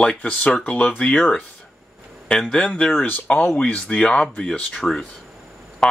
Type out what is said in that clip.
Like the circle of the earth. And then there is always the obvious truth.